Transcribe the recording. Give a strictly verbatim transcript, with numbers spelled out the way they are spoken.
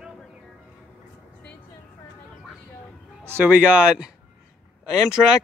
So we got Amtrak.